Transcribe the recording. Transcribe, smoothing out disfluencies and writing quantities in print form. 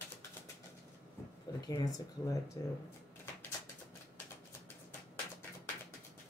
For the Cancer Collective.